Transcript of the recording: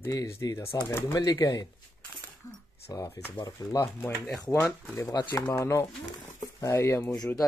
دي جديدة صافي، هادو هما اللي كاين صافي تبارك الله. المهم الاخوان اللي بغا تيمانو ها هي موجودة.